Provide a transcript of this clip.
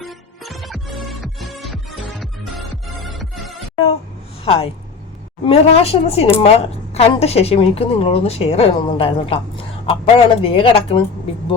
Hello, hi. Mirage എന്ന cinema കണ്ട ശേഷം എനിക്ക് നിങ്ങളോടൊന്ന് ഷെയർ ചെയ്യണമെന്നുണ്ടായിരുന്നു കേട്ടോ. അപ്പോഴാണ് ദേ കിടക്കണ് ബിഗ്.